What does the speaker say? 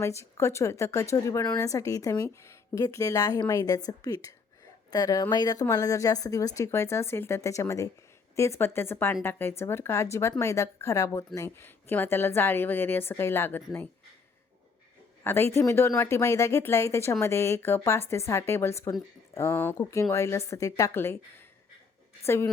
बनवायची कचोरी. तर कचोरी बनवण्यासाठी इथं मी घेतलेलं आहे मैद्याचं पीठ. तर मैदा तुम्हाला जर जास्त दिवस टिकवायचा असेल तर त्याच्यामध्ये तेजपत्त्याचं पान टाकायचं बरं का. अजिबात मैदा खराब होत नाही किंवा त्याला जाळी वगैरे असं काही लागत नाही. आता इथे मी 2 वाटी मैदा घेतला आहे, त्याच्यामध्ये एक 5 ते 6 tablespoon cooking oil असतं ते टाकलं आहे. चवी.